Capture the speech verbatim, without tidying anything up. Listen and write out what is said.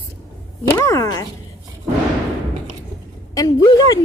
Yeah. And we got